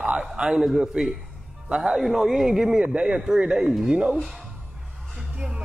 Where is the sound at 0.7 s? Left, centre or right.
Centre.